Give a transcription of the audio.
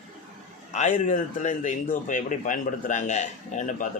ஆயுர்வேதத்தில் இந்த இந்து உப்பை எப்படி பயன்படுத்துகிறாங்கன்னு பார்த்தோம்.